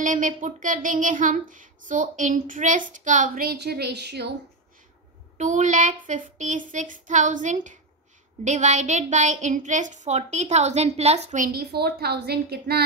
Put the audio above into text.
में पुट कर देंगे हम। So interest coverage ratio 2,56,000 divided by interest 40,000 plus 24,000 कितना?